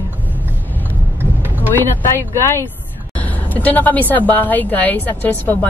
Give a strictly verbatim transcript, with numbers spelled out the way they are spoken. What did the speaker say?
Uwi na tayo, guys. Dito na kami sa bahay, guys. Actually, sa baba.